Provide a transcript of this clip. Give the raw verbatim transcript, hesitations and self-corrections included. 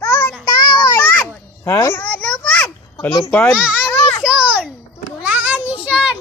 Taon. Ha? Lupad. Palupad. Dulaan ni Sean. Dulaan ni Sean.